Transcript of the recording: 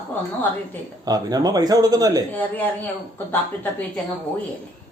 ഒന്നും അറിയത്തില്ല. ആ, പിന്നെ അമ്മ പൈസ കൊടുക്കുന്നതല്ലേ. കയറി ഇറങ്ങി തപ്പി തപ്പി അങ്ങ് പോവുകയല്ലേ.